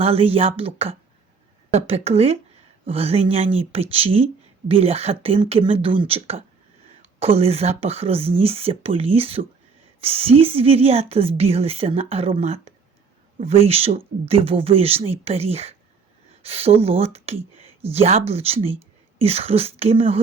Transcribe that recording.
Яблука. Запекли в глиняній печі біля хатинки медунчика. Коли запах рознісся по лісу, всі звірята збіглися на аромат. Вийшов дивовижний пиріг, солодкий, яблучний, із хрусткими.